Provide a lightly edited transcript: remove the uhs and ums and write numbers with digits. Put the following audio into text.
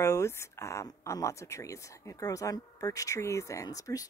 Grows on lots of trees. It grows on birch trees and spruce.